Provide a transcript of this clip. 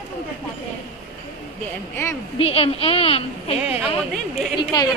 BMM. BMM. Yeah. Ako din, BMM. Ikay.